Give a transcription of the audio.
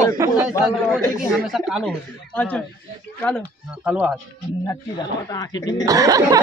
कुन ऐसा जोगो छे कि हमेशा कालो होचे? अच्छा, कालो। हाँ, कालुवा होचे। नट्टी।